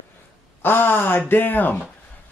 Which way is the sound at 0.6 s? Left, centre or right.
Left.